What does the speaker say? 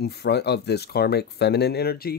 In front of this karmic feminine energy.